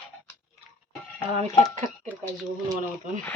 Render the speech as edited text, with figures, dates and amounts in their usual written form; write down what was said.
আর আমি খ্যাক খ্যাক করে কাজবো হনুমানের মতন।